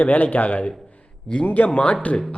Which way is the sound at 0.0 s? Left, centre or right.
Left.